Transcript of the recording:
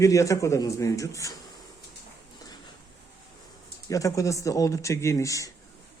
Bir yatak odamız mevcut. Yatak odası da oldukça geniş.